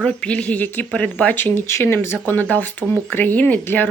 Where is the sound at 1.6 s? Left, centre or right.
Left.